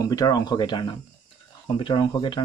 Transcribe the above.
কম্পিউটাৰৰ অংশকেইটাৰ নাম। কম্পিউটাৰৰ অংশকেইটাৰ।